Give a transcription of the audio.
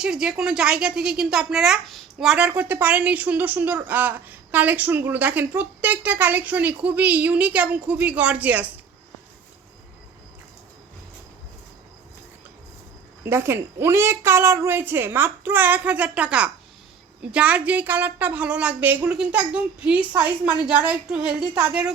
যে কোনো জায়গা থেকে কিন্তু আপনারা অর্ডার করতে পারেন এই সুন্দর সুন্দর কালেকশনগুলো। দেখেন প্রত্যেকটা কালেকশনই খুবই ইউনিক এবং খুবই গর্জিয়াস। দেখেন অনেক কালার রয়েছে, মাত্র 1000 টাকা। যার যেই কালারটা ভালো লাগবে। এগুলো কিন্তু একদম ফ্রি সাইজ, মানে যারা একটু হেলদি তাদেরও।